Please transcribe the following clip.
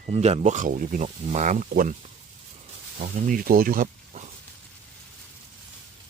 ผมย่านว่าเขาอยู่พี่น้องหมามันกวน เอายังมีตัวอยู่ครับ